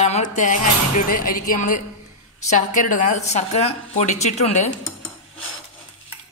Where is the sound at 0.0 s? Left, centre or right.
Left.